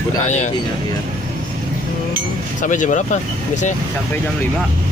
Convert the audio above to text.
Udah ada isinya, iya. Sampai jam berapa biasanya? Sampai jam 5.